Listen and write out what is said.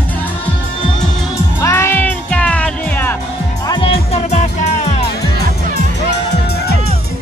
Mainkan dia. Ada yang terbakar.